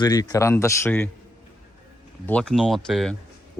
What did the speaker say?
Карандаши, блокноты.